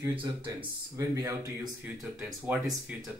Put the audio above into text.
Future tense. When we have to use future tense? What is future